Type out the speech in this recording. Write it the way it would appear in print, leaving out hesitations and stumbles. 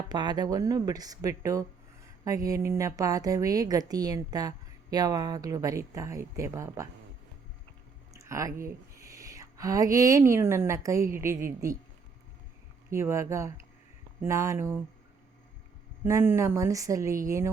ಪಾದವನ್ನು ಬಿಡಿಸ್ಬಿಟ್ಟು ಹಾಗೆ ನಿನ್ನ ಪಾದವೇ ಗತಿ ಅಂತ ಯಾವಾಗಲೂ ಬರೀತಾ ಇದ್ದೆ ಬಾಬಾ. ಹಾಗೆಯೇ ನೀನು ನನ್ನ ಕೈ ಹಿಡಿದಿದ್ದಿ. ಇವಾಗ ನಾನು ನನ್ನ ಮನಸ್ಸಲ್ಲಿ ಏನೋ.